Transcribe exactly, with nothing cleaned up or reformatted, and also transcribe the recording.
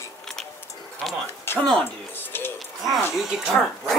Come on. Come on, dude. Come on, dude. Get turned, bro.